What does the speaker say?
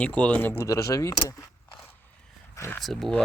Ніколи не буде ржавіти. Як це буває.